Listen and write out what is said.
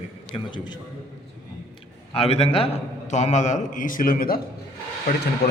కింద చూపించు. ఆ విధంగా తోమా గారు ఈ శిలువ మీద పడి చనిపోవడం.